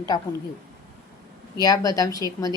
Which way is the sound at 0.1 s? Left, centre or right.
Centre.